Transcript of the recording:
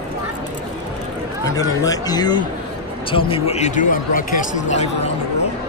I'm going to let you tell me what you do. I'm broadcasting live around the world.